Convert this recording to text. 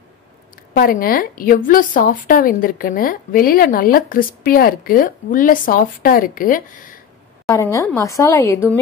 பாருங்க எவ்வளோ சாஃப்டாக வெந்திருக்குன்னு. வெளியில நல்லா கிறிஸ்பியாக இருக்கு, உள்ள சாஃப்டாக இருக்கு. பாருங்க மசாலா எதுவுமே